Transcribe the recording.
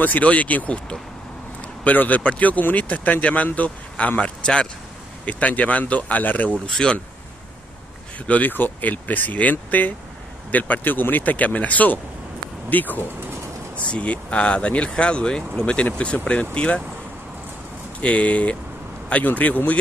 Decir, oye, qué injusto. Pero los del Partido Comunista están llamando a marchar, están llamando a la revolución. Lo dijo el presidente del Partido Comunista, que amenazó. Dijo, si a Daniel Jadue lo meten en prisión preventiva, hay un riesgo muy